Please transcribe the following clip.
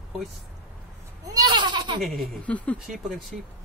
Horse. Nee. Sheep again, sheep.